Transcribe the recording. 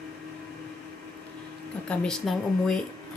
Kakamiss nang umuwi.